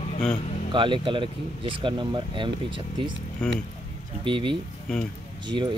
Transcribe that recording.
काले कलर की, जिसका number MP 36 BB 0।